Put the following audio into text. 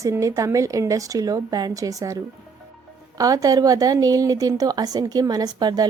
అసిన్ని తమిళ్ ఇండస్ట్రీలో బ్యాన్ చేశారు. ఆ తర్వాత నీల్ నితిన్తో అసిన్కి మనస్పర్ధలు.